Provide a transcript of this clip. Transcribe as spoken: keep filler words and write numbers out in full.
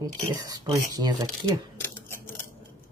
Tira essas pontinhas aqui, ó.